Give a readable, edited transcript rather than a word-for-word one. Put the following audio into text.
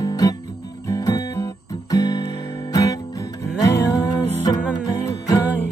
没有什么没可以。